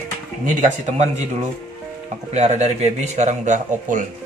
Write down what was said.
Ini dikasih teman sih dulu. Aku pelihara dari baby, sekarang udah opul.